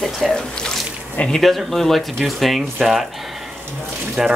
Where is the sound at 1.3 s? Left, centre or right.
Centre.